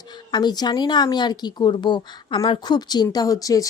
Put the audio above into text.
আমি জানি না আমি আর কি করব, আমার খুব চিন্তা হচ্ছে।